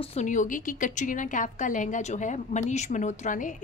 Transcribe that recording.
सुनी होगी कि कटरीना कैफ का लहंगा जो है मनीष मल्होत्रा ने।